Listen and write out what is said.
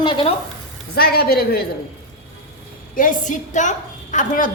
না কেন জায়গা বেড়ে হয়ে যাবে। এই সিটটা আপনারা।